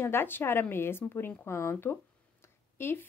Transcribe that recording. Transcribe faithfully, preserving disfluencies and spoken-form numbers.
Da tiara mesmo, por enquanto. E